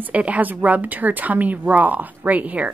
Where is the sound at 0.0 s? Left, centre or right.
Right.